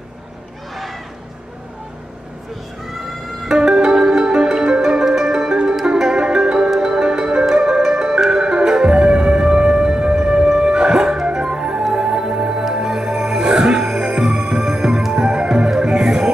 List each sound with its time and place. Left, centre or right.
3.4 s music: centre